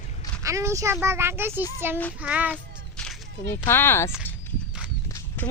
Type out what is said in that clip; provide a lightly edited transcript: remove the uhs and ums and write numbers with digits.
আমি সবার আগে শিখছি, আমি ফার্স্ট। তুমি ফার্স্ট।